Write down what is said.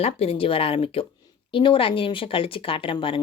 பிரிஞ்சு வர ஆரம்பிக்கும். இன்னும் ஒரு 5 நிமிஷம் கழித்து காட்டுறேன் பாருங்கள்.